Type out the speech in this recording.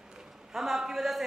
हम आपकी वजह से।